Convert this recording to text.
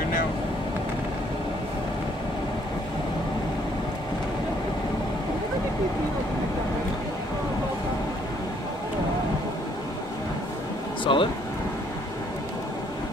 Now. Solid.